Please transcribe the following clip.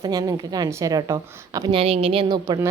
ഞാൻ നിങ്ങൾക്ക് കാണിച്ചു തരാം കേട്ടോ. അപ്പം ഞാൻ എങ്ങനെയാണ് ഉപ്പിടണത്.